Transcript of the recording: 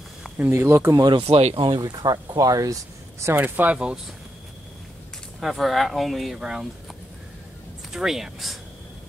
And the LocomotiveLite only requires 75 volts, however, at only around 3 amps.